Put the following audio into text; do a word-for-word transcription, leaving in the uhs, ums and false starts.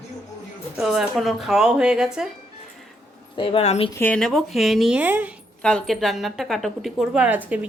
তো এখন ওর খাওয়াও হয়ে গেছে, তো এবার আমি খেয়ে নেব। খেয়ে নিয়ে কালকের রান্নাটা কাটাকুটি করবো। আর আজকে।